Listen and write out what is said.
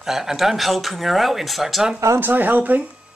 And I'm helping her out, in fact. Aren't I helping?